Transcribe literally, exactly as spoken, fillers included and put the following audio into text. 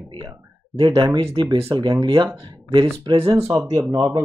They damage the basal ganglia. There is presence of the abnormal